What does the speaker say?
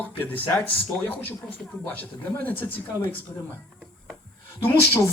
50, 100. Я хочу просто побачити. Для мене це цікавий експеримент. Тому що